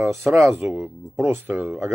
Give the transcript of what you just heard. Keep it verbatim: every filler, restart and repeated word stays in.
Сразу просто.